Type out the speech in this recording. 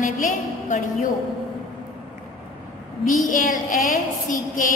એટલે કડિયો. BLACK.